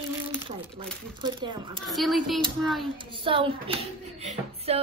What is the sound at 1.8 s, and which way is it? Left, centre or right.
Speech, centre.